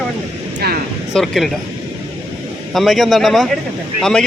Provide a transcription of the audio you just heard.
സുർക്കിലിട. അമ്മയ്ക്ക് എന്താണ്ടമ്മ? അമ്മയ്ക്ക്.